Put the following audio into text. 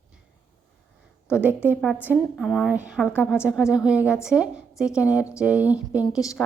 তো দেখতেই পাচ্ছেন আমার হালকা ভাজা ভাজা হয়ে গেছে। চিকেনের যেই পিঙ্কিশ।